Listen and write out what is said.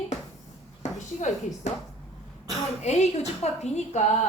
여기 C가 이렇게 있어. 그럼 A 교집합 B니까.